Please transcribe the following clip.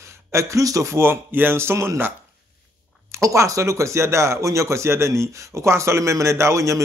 Akristofoɔ, yɛn som nna. Wokɔ asɔre Kwasiada a, wonyɛ Kwasiada ni. Wokɔ asɔre Memene da a, wonyɛ.